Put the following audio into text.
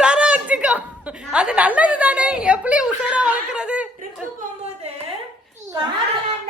உஷாரா வச்சுக்கோ, அது நல்லது தானே. எப்படி உஷாரா வளர்க்கறது? ட்ரிப்பு போகும்போது.